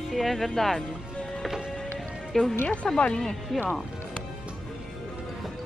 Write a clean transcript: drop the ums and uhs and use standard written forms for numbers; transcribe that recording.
Se é verdade. Eu vi essa bolinha aqui, ó.